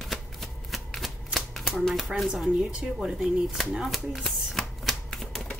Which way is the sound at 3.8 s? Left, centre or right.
Centre.